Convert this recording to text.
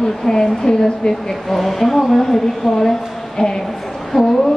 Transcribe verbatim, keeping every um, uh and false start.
意聽 Taylor Swift 嘅歌，咁我覺得佢啲歌咧誒好。